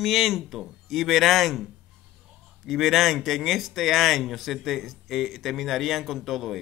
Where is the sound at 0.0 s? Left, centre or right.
Centre.